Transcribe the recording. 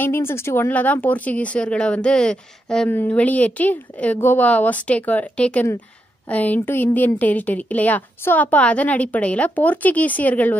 1961 தான் போர்ச்சுகீசியர்களை வந்து வெளியேற்றி Goa was taken into Indian territory இல்லையா? ஸோ அப்போ அதன் அடிப்படையில் போர்ச்சுகீசியர்கள்.